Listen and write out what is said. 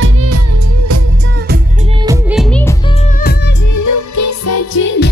अंग का रंग निखार लूं के सजना।